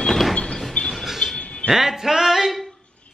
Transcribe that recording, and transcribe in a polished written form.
And time!